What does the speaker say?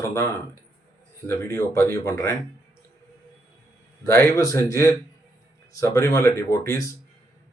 தான் இந்த வீடியோ பதிவு பண்ணுறேன். தயவு செஞ்சு சபரிமலை டிவோட்டீஸ்.